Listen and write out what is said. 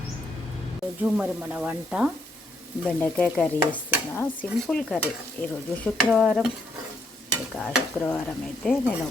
రోజు మరి మన వంట బెండకాయ కర్రీ చేస్తున్నా. Simple curry. ఈరోజు శుక్రవారం. ఇక శుక్రవారం అయితే నేను.